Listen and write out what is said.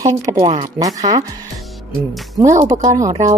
ท่งกระดาษนะคะ เมื่ออุปกรณ์ของเรา